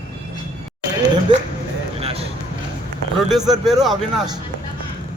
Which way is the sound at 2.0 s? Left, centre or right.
Right.